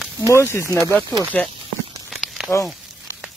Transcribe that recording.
Moses na ɛbɛtoo sɛ, ɔho.